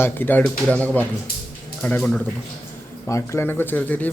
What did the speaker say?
ആക്കിയിട്ട് എടുക്കൂലെന്നൊക്കെ പറഞ്ഞു കടയിൽ കൊണ്ടുകൊടുത്തപ്പോൾ. ബാക്കിയുള്ളതിനൊക്കെ ചെറിയ ചെറിയ.